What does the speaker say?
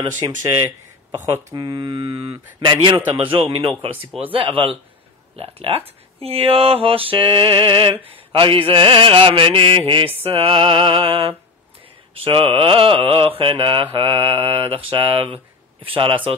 אנשים שפחות מעניין אותם מז'ור, מינור, כל הסיפור הזה, אבל לאט לאט. יושב הגזרה מניסה שוכן עד. עכשיו אפשר לעשות.